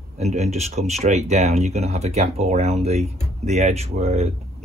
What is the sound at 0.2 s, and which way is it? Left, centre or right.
Speech, right.